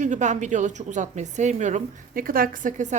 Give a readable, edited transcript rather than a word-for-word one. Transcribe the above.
Çünkü ben videoları çok uzatmayı sevmiyorum. Ne kadar kısa keser.